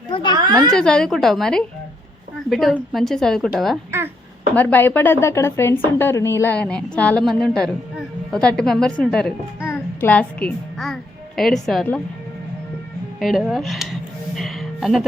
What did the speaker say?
మంచిగా చదువుకుంటావు మరి బిట్టు? మంచిగా చదువుకుంటావా? మరి భయపడద్దు, అక్కడ ఫ్రెండ్స్ ఉంటారు నీలాగానే చాలా మంది ఉంటారు. ఓ 30 మెంబర్స్ ఉంటారు క్లాస్కి. ఏడుస్తావా అట్లా? ఏడవా అన్న?